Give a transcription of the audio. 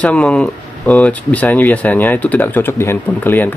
biasanya itu tidak cocok di handphone kalian.